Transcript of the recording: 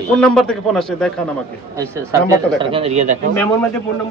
কোন নাম্বার থেকে ফোন আসে দেখান আমাকে, নাম্বারটা দেখান। মেমোর মধ্যে ফোন।